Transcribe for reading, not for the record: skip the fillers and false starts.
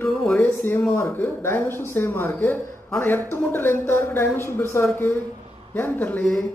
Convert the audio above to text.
ஒரே சேமாக இருக்குது, டைமென்ஷன் சேமாக இருக்குது. ஆனால் எர்த்து மட்டும் லென்த்தாக இருக்குது, டைமென்ஷன் பெருசாக இருக்குது, ஏன்னு தெரியலையே.